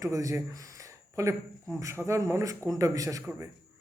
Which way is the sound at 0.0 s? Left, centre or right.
Right.